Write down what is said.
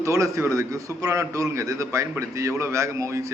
தோலை சீவுறதுக்கு சூப்பரான டூலுங்க இது. இதை பயன்படுத்தி எவ்வளோ வேகமாகவும் ஈஸியாக.